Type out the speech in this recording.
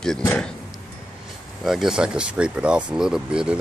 Getting there. I guess I could scrape it off a little bit. It